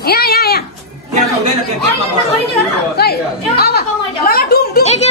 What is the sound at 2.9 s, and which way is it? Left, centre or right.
Chatter, left.